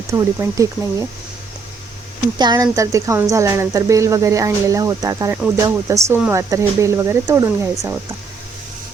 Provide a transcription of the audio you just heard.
थोडी पण ठीक नाही आहे. त्यानंतर ते खाऊन झाल्यानंतर बेल वगैरे आणलेला होता, कारण उद्या होता सोमवार, तर हे बेल वगैरे तोडून घ्यायचा होता.